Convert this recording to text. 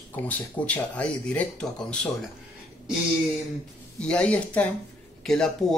Como se escucha ahí, directo a consola. Y ahí está que la Púa.